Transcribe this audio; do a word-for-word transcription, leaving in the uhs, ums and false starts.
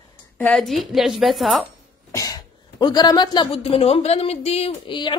هادي اللي عجباتها، والغرامات لابد منهم، بنادم يدي يعرف.